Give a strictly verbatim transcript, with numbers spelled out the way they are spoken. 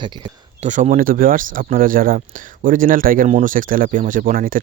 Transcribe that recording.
থাকে। তো সম্মানিত ভিউয়ার্স, আপনারা যারা original tiger monosex tilapia মাছের পোনা নিতে